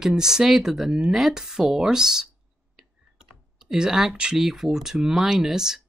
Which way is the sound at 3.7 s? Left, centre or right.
Centre.